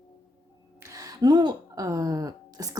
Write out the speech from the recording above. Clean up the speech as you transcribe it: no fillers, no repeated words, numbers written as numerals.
Ну,